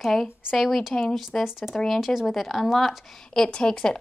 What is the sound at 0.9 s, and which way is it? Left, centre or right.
Speech, left.